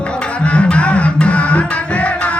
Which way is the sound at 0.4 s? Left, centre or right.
Left.